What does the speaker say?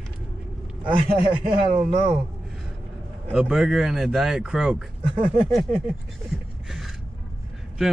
I don't know. A burger and a Diet Coke.